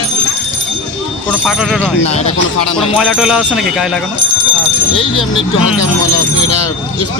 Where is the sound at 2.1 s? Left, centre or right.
Left.